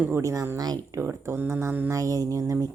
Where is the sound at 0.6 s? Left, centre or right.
Right.